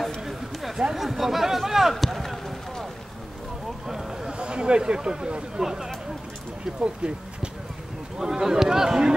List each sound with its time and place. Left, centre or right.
0.2 s a sound: centre
0.9 s speech: centre
2.0 s run: centre
3.8 s a sound: centre
4.3 s speech: right
5.6 s speech: centre
6.8 s speech: right
8.2 s speech: centre